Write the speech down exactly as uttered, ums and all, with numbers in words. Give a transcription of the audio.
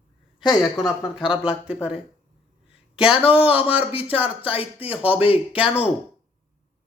হ্যাঁ, এখন আপনার খারাপ লাগতে পারে, কেন আমার বিচার চাইতে হবে, কেন?